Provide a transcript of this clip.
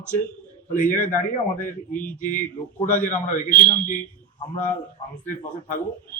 হচ্ছে। ফলে এই জায়গায় দাঁড়িয়ে আমাদের এই যে লক্ষ্যটা যেটা আমরা রেখেছিলাম যে আমরা মানুষদের পাশে থাকবো।